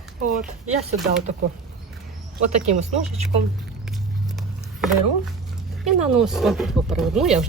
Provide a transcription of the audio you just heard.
От, я сюди отако, отаким ось ножичком беру і наношу. Попередну я вже.